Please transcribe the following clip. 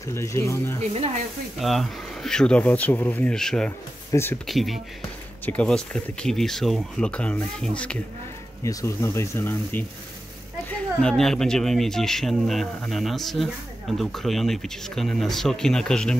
Tyle zielone. A wśród owoców również wysyp kiwi. Ciekawostka, te kiwi są lokalne, chińskie, nie są z Nowej Zelandii. Na dniach będziemy mieć jesienne ananasy. Będą krojone i wyciskane na soki na każdym.